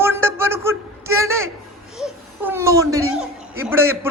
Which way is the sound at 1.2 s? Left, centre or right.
Right.